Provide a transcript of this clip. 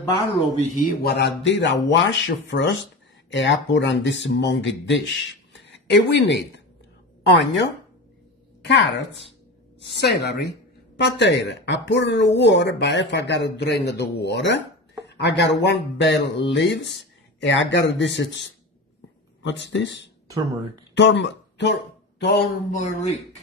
Bottle over here, what I did, I wash first and I put on this monkey dish. And we need onion, carrots, celery, potato. I put in the water, but if I gotta drain the water, I got one bay leaves, and I got this, it's, what's this? Turmeric. Turmeric.